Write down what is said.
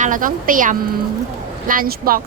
เราต้องเตรียม lunch box.